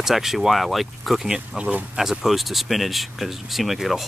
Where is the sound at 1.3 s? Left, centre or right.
Centre.